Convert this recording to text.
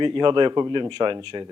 Bir İHA da yapabilirmiş aynı şeyleri.